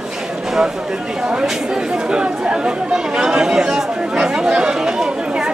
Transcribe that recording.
433۔